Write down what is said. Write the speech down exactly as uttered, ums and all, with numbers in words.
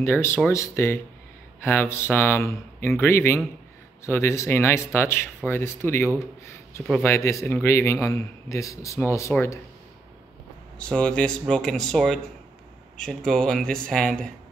Their swords, they have some engraving. So this is a nice touch for the studio to provide this engraving on this small sword. So this broken sword should go on this hand.